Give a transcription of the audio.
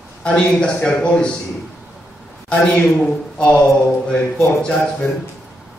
A new industrial policy, a new court judgment.